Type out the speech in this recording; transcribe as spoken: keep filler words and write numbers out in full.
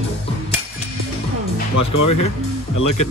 Watch, come over here and look at